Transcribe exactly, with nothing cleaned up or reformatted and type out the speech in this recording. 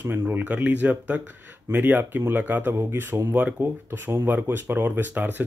में एनरोल कर लीजिए। अब तक मेरी आपकी मुलाकात अब होगी सोमवार को, तो सोमवार को इस पर और विस्तार से।